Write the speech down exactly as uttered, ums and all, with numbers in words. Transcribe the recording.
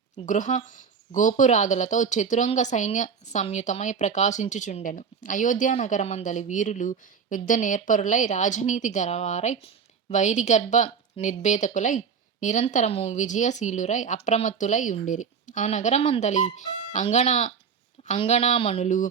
గృహ గోపురాదులతో చతురంగ సైన్య సంయుతమై ప్రకాశించుచుండెను. అయోధ్యానగరమందలి వీరులు యుద్ధ నేర్పరులై రాజనీతి గలవారై వైరిగర్భ నిర్భేదకులై నిరంతరము విజయశీలురై అప్రమత్తులై ఉండిరి. ఆ నగరమందలి అంగనా అంగనామణులు.